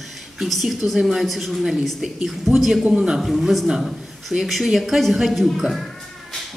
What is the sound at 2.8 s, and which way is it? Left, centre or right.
Speech, centre.